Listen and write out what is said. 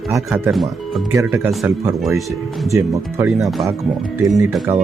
આ ખાતરમાં 11% સલ્ફર હોય છે, જે મગફળીના પાકમાં તેલની ટકાવારી.